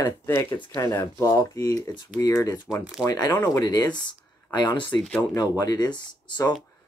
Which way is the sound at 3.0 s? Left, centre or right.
Left.